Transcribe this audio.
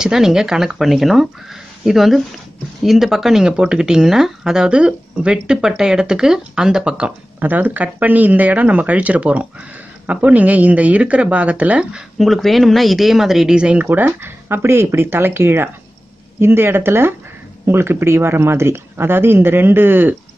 தான் நீங்கள் கணக்கு பண்ணிக்கணும். இது வந்து இந்த பக்கம் நீங்கள் போட்டுக்கிட்டிங்கன்னா, அதாவது வெட்டுப்பட்ட இடத்துக்கு அந்த பக்கம், அதாவது கட் பண்ணி இந்த இடம் நம்ம கழிச்சிட போகிறோம். அப்போது நீங்கள் இந்த இருக்கிற பாகத்தில் உங்களுக்கு வேணும்னா இதே மாதிரி டிசைன் கூட அப்படியே இப்படி தலைக்கீழாக இந்த இடத்துல உங்களுக்கு இப்படி வர மாதிரி, அதாவது இந்த ரெண்டு